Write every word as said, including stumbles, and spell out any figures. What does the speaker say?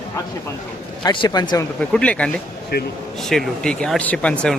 आठशे पंचावन्न. आठशे पंचावन्न रुपये. कुठले कांदे? शेलू. शेलू. ठीक आहे, आठशे पंचावन्न.